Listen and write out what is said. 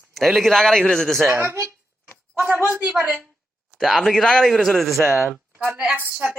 তাইলে কি রাগারাগি করে যেতেছেন? স্বাভাবিক কথা বলতেই পারে। তা আপনি কি রাগারাগি করে চলে যেতেছেন? কারণ একসাথে।